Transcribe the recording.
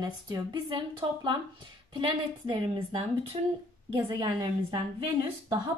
Diyor. Bizim toplam planetlerimizden, bütün gezegenlerimizden Venüs daha